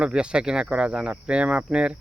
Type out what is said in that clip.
বেচা কিনা করা যায় না। প্রেম আপনার।